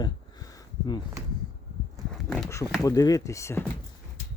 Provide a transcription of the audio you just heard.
Ну, якщо подивитися.